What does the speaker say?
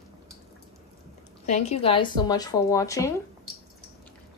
Thank you guys so much for watching.